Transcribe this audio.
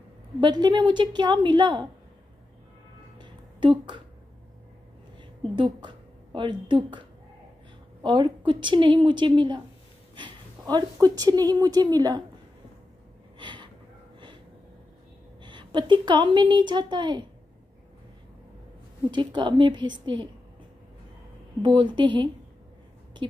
बदले में मुझे क्या मिला? दुख, दुख और दुख, और कुछ नहीं मुझे मिला, और कुछ नहीं मुझे मिला। पति काम में नहीं जाता है, मुझे काम में भेजते हैं, बोलते हैं कि।